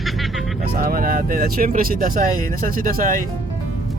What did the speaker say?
Kasama natin. At syempre si Dasay. Nasaan si Dasay?